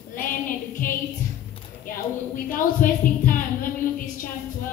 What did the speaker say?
Learn, educate. Yeah, without wasting time, let me use this chance to